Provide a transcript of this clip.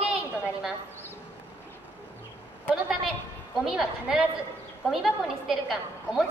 原因となります。このため、ゴミは必ずゴミ箱に捨てるかお持ち。